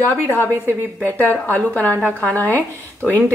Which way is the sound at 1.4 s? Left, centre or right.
Left.